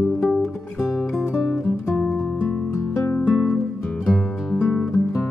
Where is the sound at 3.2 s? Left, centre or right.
Centre.